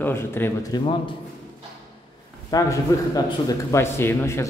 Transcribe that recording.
Тоже требует ремонт. Также выход отсюда к бассейну. Сейчас.